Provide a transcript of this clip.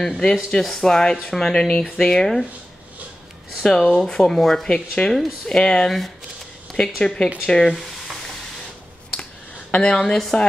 This just slides from underneath there. So for more pictures and picture, picture. And then on this side,